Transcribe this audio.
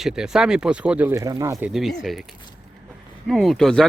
Бачите, самі посходили гранати, дивіться які. Ну, то за